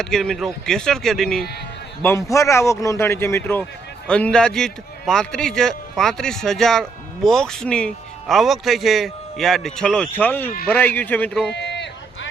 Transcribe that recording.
કરીએ મિત્રો, કેસર કેરીની બમ્પર આવક નોંધાણી છે મિત્રો. અંદાજિત 35,000 બોક્સની આવક થઈ છે. યાર્ડ છલો છલ ભરાઈ ગયું છે મિત્રો.